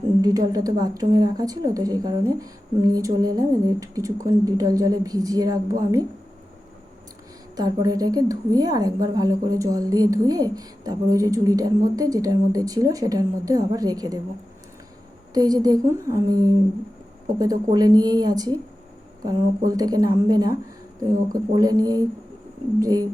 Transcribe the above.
ডিটলটা তো বাথরুমে রাখা ছিল, তো সেই কারণে নিয়ে চলে এলাম। কিছুক্ষণ ডিটল জলে ভিজিয়ে রাখবো আমি, তারপরে এটাকে ধুয়ে আর একবার ভালো করে জল দিয়ে ধুয়ে তারপর ওই যে ঝুড়িটার মধ্যে যেটার মধ্যে ছিল সেটার মধ্যে আবার রেখে দেবো। তো এই যে দেখুন, আমি ওকে তো কোলে নিয়েই আছি, কারণ ও কোল থেকে নামবে না, তো ওকে কোলে নিয়েই যেই।